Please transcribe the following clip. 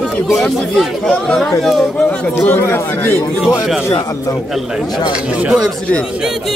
You go FCDA. Go FCDA. You go FCDA. You go FCDA.